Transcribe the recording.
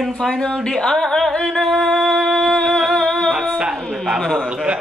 Final DAA 6. Maksa lu tabok.